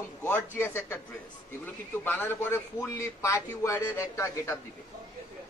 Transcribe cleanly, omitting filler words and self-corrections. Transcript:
Gorgeous একটা dress. এগুলো কিন্তু বানানোর পরে ফুললি পার্টি ওয়্যারের একটা গেটআপ দিবে।